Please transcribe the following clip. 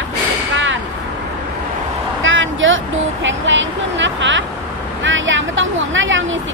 ก้านเยอะดูแข็งแรงขึ้นนะคะ หน้ายางไม่ต้องห่วงหน้ายางมี